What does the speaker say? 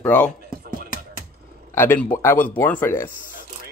Bro. I was born for this.